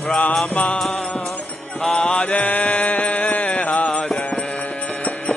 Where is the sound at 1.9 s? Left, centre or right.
Centre.